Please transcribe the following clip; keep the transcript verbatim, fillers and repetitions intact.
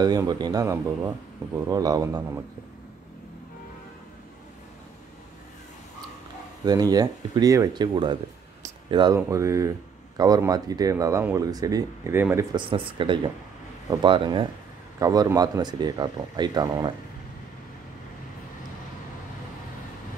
அதிகம் போட்டிங்கன்னா அந்த ஐம்பது ரூபா முப்பது ரூபா லாபம் தான் நமக்கு. இதை நீங்கள் இப்படியே வைக்கக்கூடாது. ஏதாவது ஒரு கவர் மாற்றிக்கிட்டே இருந்தால் தான் உங்களுக்கு செடி இதே மாதிரி ஃப்ரெஷ்னஸ் கிடைக்கும். இப்போ பாருங்கள், கவர் மாற்றின செடியை காட்டுறோம் ஹைட் ஆனவுடனே.